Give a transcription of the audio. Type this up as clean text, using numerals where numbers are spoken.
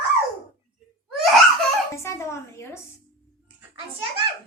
Arkadaşlar, devam ediyoruz. Aşağıdan.